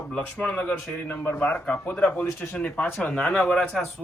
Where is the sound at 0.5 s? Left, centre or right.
Left.